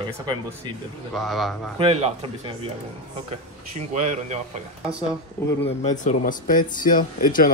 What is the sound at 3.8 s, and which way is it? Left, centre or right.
Speech, right.